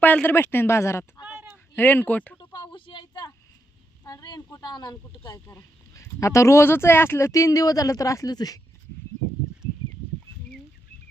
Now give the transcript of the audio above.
पाहिलं तर भेटते बाजारात रेनकोट. कुठं पाऊस यायचा आणि रेनकोट आणा आणि कुठं काय करा. आता रोजच आहे असलं, 3 दिवस झालं तर असलंच आहे.